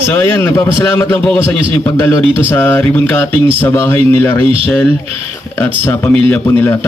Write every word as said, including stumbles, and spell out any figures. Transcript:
So ayan, nagpapasalamat lang po ako sa inyo sa inyong pagdalo dito sa ribbon cutting sa bahay nila Rachel at sa pamilya po nila.